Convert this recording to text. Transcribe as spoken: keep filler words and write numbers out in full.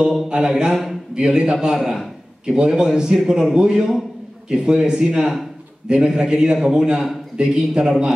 A la gran Violeta Parra, que podemos decir con orgullo que fue vecina de nuestra querida comuna de Quinta Normal.